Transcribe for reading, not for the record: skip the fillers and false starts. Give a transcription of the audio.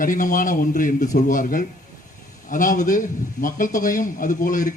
கடினமான ஒன்று என்று சொல்வார்கள். அதாவது மக்கள் தொகையும் அது போல.